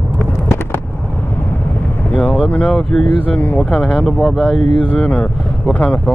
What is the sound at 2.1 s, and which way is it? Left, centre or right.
Vehicle, left.